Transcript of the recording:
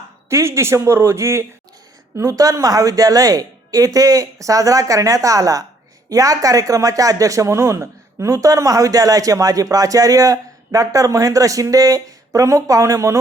30 डिसेंबर रोजी नूतन महाविद्यालय येथे साजरा करण्यात आला. या कार्यक्रमाच्या अध्यक्ष म्हणून नूतन महाविद्यालयाचे माजी प्राचार्य डॉक्टर महेंद्र शिंदे, प्रमुख पाहुणे म्हणून.